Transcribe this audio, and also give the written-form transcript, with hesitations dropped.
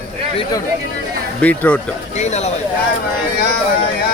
Beetroot.